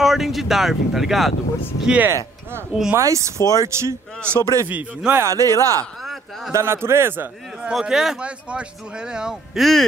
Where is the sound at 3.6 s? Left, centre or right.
Right.